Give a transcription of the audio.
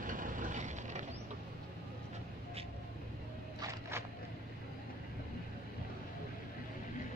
(no speech)